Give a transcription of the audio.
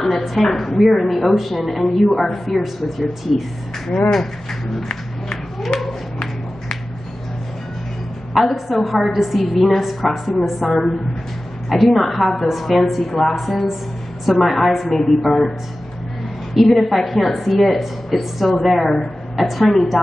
In a tank, we're in the ocean, and you are fierce with your teeth. I look so hard to see Venus crossing the sun. I do not have those fancy glasses, so my eyes may be burnt. Even if I can't see it, it's still there, a tiny dot.